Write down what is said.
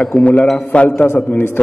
Acumulara faltas administrativas.